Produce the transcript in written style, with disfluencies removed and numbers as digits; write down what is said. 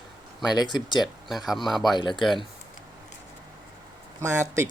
หมายเลข 17 นะครับ มาบ่อยเหลือเกิน มาติด